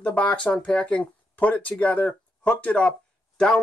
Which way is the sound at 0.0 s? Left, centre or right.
Left.